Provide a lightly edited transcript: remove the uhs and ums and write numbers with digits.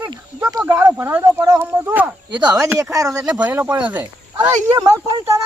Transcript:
જો તો ગાળો ભરાયેલો પડ્યો હમો જો. એ તો હવે દેખાય રહ્યો છે એટલે ભરેલો પડ્યો છે. અરે એ મગફળી તારા.